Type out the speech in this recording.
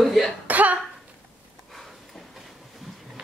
看。